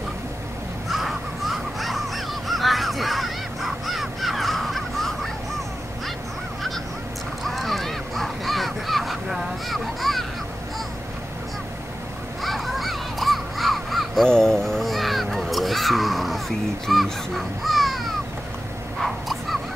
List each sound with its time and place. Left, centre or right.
0.8 s crow: centre
7.4 s crow: centre
12.4 s crow: centre
18.9 s a sound: centre